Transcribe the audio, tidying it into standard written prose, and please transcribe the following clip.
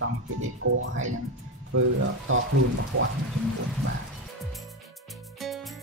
ង់ជាដេកហើយនឹងធ្វើផ្ទាល់ខ្លួនរបស់គាត់មួយចំនួនបាទ។